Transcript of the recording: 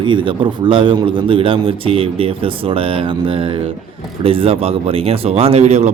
இதுக்கப்புறம் ஃபுல்லாகவே உங்களுக்கு வந்து விடாமுயற்சி FDFSோட அந்த ஃபுட்டேஜ் தான் பார்க்க போகிறீங்க. ஸோ வாங்க வீடியோக்குள்ளே.